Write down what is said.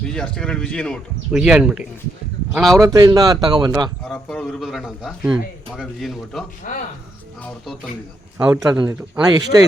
ವಿಜಯ್ ಅರ್ಚಕರಲ್ಲಿ ವಿಜಯನ ಒಟ್ಟು. ವಿಜಯ ಅಂದ್ಬಿಟ್ಟು. ಅಣ್ಣ, ಅವ್ರ ಹತ್ರದಿಂದ ತಗೊಬಂದ್ರಾ? ಅವ್ರ ಅಪ್ಪರು ವೀರಭದ್ರಣ್ಣ ಅಂತ. ಮಗ ವಿಜಯನ ಒಟ್ಟು ಅವ್ರ ತೋ ತಂದಿದ್ದು. ಅವ್ರ ಹತ್ರ ತಂದಿದ್ದು. ಅಣ್ಣ, ಎಷ್ಟೇ?